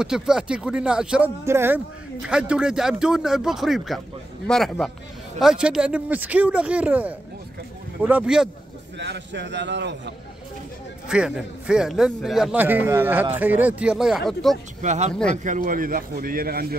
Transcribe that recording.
تفاح تيقول لنا 10 دراهم في حد ولاد عبدون بخريبكا. مرحبا. اش هاد العنب مسكي ولا غير ولا أبيض؟ السلعة راه الشهادة على روحها. فعلا فعلا، يلاه هاد الخيرات يلاه يحطوا. فها البنك الوالد أخويا اللي غندير.